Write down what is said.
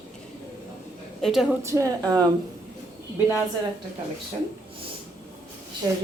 এটা হচ্ছে বিনাজের একটা কালেকশন।